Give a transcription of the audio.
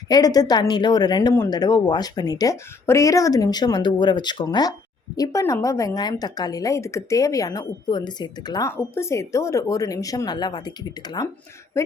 எடுத்து தண்ணியில் ஒரு 2-3 தடவை வாஷ் பண்ணிவிட்டு ஒரு 20 நிமிஷம் வந்து ஊற வச்சுக்கோங்க. இப்போ நம்ம வெங்காயம் தக்காளியில் இதுக்கு தேவையான உப்பு வந்து சேர்த்துக்கலாம். உப்பு சேர்த்து ஒரு நிமிஷம் நல்லா வதக்கி விட்டுக்கலாம்.